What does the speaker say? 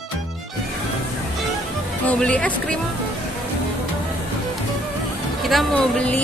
Mau beli es krim. Kita mau beli.